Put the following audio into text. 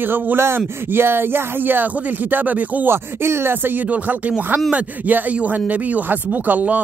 غلام، يا يحيى خذ الكتاب بقوة، إلا سيد الخلق محمد، يا أيها النبي حسبك الله.